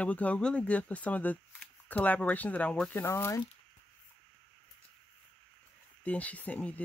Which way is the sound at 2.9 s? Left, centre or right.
Left.